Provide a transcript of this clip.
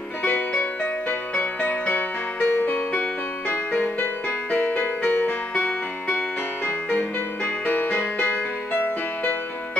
(no speech)